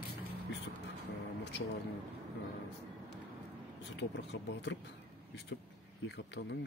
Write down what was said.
Өйстіп мұртшаларын осы топыраққа батырып, өйстіп 2 аптаның.